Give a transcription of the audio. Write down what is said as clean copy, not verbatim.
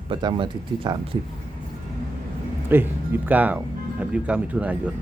ประจำอาทิตย์ที่ 30 เอ้ย29ครับ29 มิถุนายน